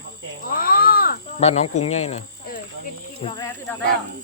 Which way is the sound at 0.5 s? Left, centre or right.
Left.